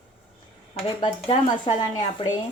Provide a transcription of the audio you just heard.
હવે બધા મસાલાને આપણે